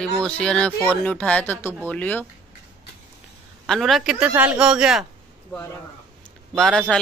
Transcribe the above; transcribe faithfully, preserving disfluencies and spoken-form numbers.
मौसी ने फोन नहीं उठाया तो तू बोलियो। अनुराग कितने साल का हो गया? बारह। बारह साल।